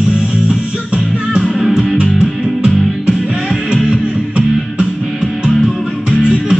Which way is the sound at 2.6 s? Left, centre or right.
Right.